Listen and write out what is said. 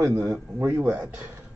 That. Where you at?